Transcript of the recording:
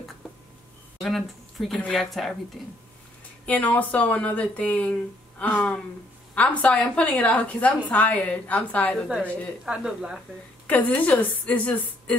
We're gonna freaking react to everything. And also another thing, I'm sorry, I'm putting it out because I'm tired. I'm tired of this shit. I love laughing. Because it's just.